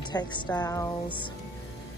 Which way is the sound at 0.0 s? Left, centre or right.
Centre.